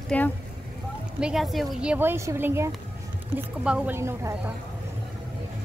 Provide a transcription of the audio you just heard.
हैं मेरे ख्याल से ये वही शिवलिंग है जिसको बाहुबली ने उठाया था।